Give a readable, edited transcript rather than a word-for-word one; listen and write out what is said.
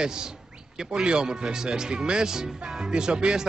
Και πολύ όμορφες στιγμές, τις οποίες θα